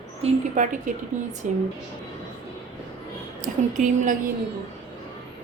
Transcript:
তিনটি পার্টি কেটে নিয়েছি আমি। এখন ক্রিম লাগিয়ে নিব।